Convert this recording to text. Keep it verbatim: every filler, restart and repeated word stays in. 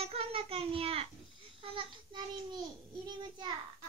この中には、この隣に入り口は。